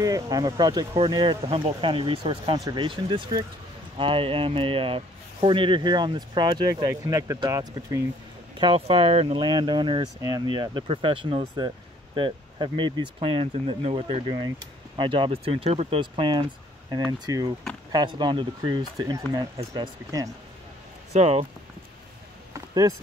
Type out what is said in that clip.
I'm a project coordinator at the Humboldt County Resource Conservation District. I am a coordinator here on this project. I connect the dots between CAL FIRE and the landowners and the professionals that have made these plans and that know what they're doing. My job is to interpret those plans and then to pass it on to the crews to implement as best we can. So this